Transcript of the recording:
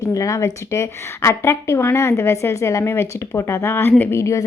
வச்சுட்டு அட்ராக்டிவான அந்த வெசல்ஸ் எல்லாமே வச்சுட்டு போட்டால் தான் அந்த வீடியோஸ்.